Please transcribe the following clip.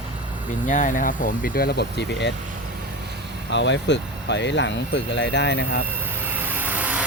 บินง่ายนะครับผมบินด้วยระบบ GPS เอาไว้ฝึกถอยหลังฝึกอะไรได้นะครับ